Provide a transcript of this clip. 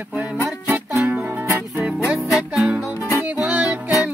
Fue marchitando y se fue secando, igual que.